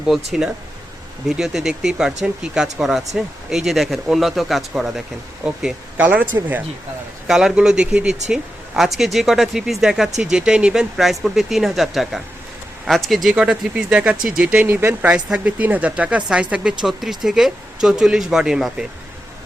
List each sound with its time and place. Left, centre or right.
0.1 s speech: centre
6.0 s speech: centre
7.3 s speech: centre
13.3 s speech: centre; by 15.1 s right
15.1 s speech: centre